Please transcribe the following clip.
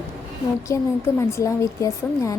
നോക്കിയാൽ നിങ്ങൾക്ക് മനസ്സിലാവും വ്യത്യാസം. ഞാൻ